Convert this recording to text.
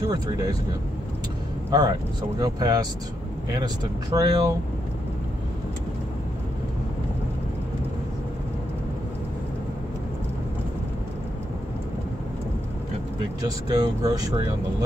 2 or 3 days ago. All right, so we go past Anniston Trail. Got the big Jusgo grocery on the